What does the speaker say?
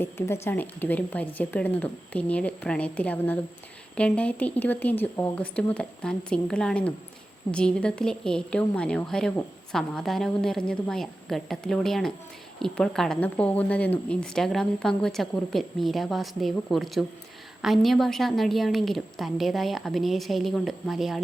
സെറ്റിൽ വച്ചാണ് ഇരുവരും പരിചയപ്പെടുന്നതും പിന്നീട് പ്രണയത്തിലാവുന്നതും. 2025 ഓഗസ്റ്റ് മുതൽ താൻ സിംഗിളാണെന്നും ജീവിതത്തിലെ ഏറ്റവും മനോഹരവും സമാധാനവും നിറഞ്ഞതുമായ ഘട്ടത്തിലൂടെയാണ് ഇപ്പോൾ കടന്നു പോകുന്നതെന്നും ഇൻസ്റ്റാഗ്രാമിൽ പങ്കുവച്ച കുറിപ്പിൽ മീര വാസുദേവ് കുറിച്ചു. അന്യഭാഷാ നടിയാണെങ്കിലും തന്റേതായ അഭിനയശൈലി കൊണ്ട് മലയാളി.